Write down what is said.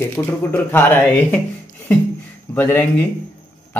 कुटुर कुटुर खा रहा है बजरंगी।